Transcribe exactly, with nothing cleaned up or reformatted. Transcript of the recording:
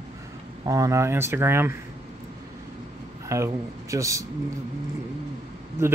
on uh, Instagram. I just the.